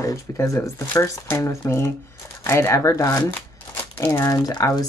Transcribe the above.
Because it was the first plan with me I had ever done, and I was